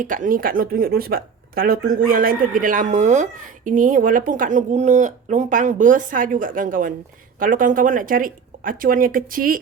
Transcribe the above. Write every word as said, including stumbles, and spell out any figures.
Kak ni Kak Noh tunjuk dulu sebab kalau tunggu yang lain tu dia lama. Ini walaupun Kak Noh guna lompang besar juga kawan-kawan. Kalau kawan-kawan nak cari acuan yang kecil.